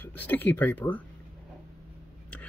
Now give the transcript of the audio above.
Sticky paper.